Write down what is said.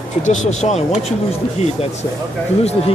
Traditional sauna, once you lose the heat, that's it. If you lose the heat,